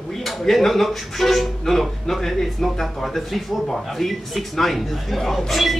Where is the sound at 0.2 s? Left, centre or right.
Centre.